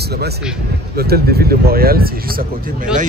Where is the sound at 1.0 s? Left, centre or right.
Right.